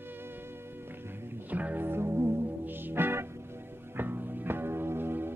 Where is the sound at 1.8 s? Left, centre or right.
Right.